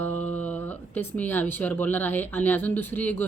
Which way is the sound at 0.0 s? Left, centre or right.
Centre.